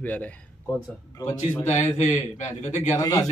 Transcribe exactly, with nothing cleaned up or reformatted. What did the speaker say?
प्यारा है। कौन सा? पच्चीस बताए थे, मैं कहते ग्यारह।